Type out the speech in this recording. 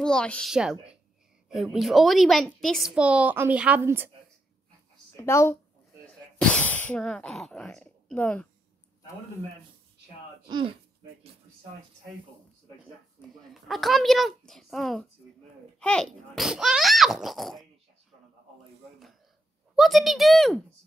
Our show. We've already went this far and we haven't. No. No. Now, one of the men charged with making precise tables of exactly when I can't be on. Oh. Hey. What did he do?